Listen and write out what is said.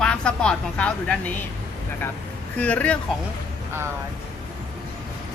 ความสปอร์ตของเขาดูด้านนี้นะครับ คือเรื่องของ